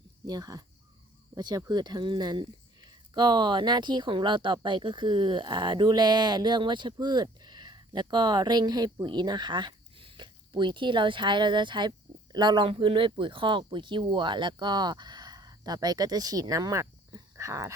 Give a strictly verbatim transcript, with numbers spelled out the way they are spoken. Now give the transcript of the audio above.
เนี่ยค่ะ วัชพืชทั้งนั้น ก็หน้าที่ของเราต่อไปก็คืออดูแลเรื่องวัชพืช แล้วก็เร่งให้ปุ๋ยนะคะ ปุ๋ยที่เราใช้เราจะใช้เรารองพื้นด้วยปุ๋ยคอกปุ๋ยขี้วัว แล้วก็ ต่อไปก็จะฉีดน้ำหมักค่ะ